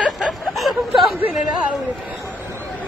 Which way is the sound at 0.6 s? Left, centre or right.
Centre.